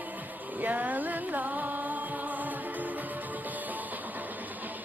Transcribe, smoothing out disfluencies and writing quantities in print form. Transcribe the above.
อย่าเลื่อนลอย